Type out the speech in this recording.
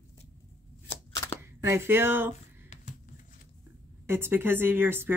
And I feel it's because of your